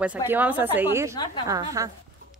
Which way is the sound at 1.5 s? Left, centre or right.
Centre.